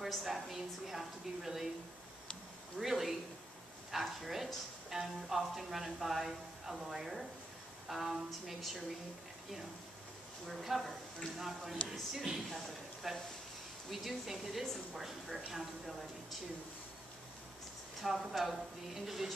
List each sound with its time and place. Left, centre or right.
0.0 s a woman's voice: centre
2.8 s a woman's voice: centre
10.4 s a woman's voice: centre
18.0 s a woman's voice: centre